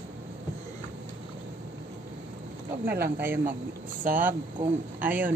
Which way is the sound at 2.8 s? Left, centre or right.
Right.